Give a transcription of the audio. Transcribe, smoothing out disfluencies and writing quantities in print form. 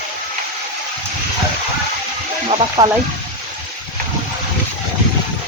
বাবা পালাই।